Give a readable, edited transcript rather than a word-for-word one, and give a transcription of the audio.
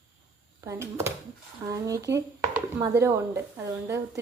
മാങ്ങയ്ക്ക് മധുരമുണ്ട്, അതുകൊണ്ട് ഒത്തിരി.